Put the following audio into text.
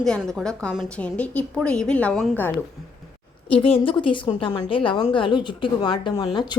అన్నది కూడా కామెంట్ చేయండి. ఇప్పుడు ఇవి లవంగాలు. ఇవి ఎందుకు తీసుకుంటామంటే లవంగాలు జుట్టుకు వాడడం వలన.